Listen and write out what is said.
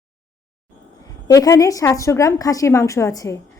এখানে 700 গ্রাম খাসির মাংস আছে।